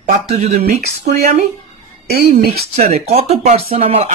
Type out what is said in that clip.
পাত্রে যদি মিক্স করি আমি, এই মিক্সচারে কত পার্সেন্ট আমার